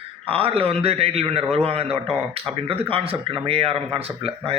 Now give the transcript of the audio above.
6ல் வந்து title winner வருவாங்க இந்த வட்டம் அப்படின்றது கான்செப்ட். நம்ம ஏஆர்எம் கான்செப்ட்டில் நான்.